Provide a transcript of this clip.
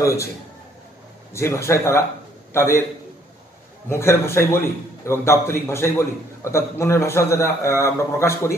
রয়েছে, যে ভাষায় তারা তাদের মুখের ভাষায় বলি এবং দাপ্তরিক ভাষায় বলি, অর্থাৎ মনের ভাষা যেটা আমরা প্রকাশ করি।